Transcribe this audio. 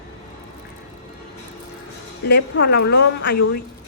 เล็บพอเราเริ่มอายุ